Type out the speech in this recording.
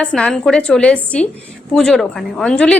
স্নান করে চলে এসেছি পুজোর ওখানে। অঞ্জলি।